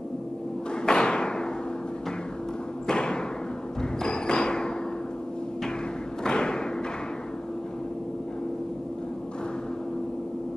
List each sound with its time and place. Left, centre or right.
0.8 s thump: left
2.9 s thump: left
6.2 s thump: left